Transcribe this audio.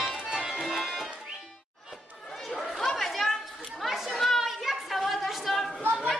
بابا جان، ما شما یک سوال داشتم.